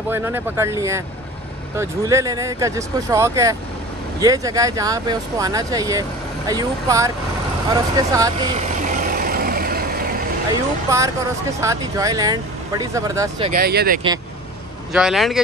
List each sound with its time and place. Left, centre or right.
0.1 s speech: centre
8.8 s vehicle: right
10.5 s speech: centre
13.5 s speech: right
14.9 s speech: centre